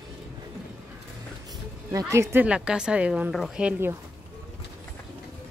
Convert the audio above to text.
Aquí esta es la casa de don Rogelio.